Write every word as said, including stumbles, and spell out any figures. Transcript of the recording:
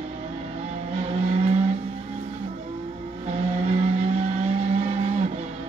(no speech)